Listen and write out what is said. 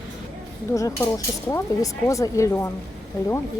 Дуже хороший склад, віскоза і льон. Льон і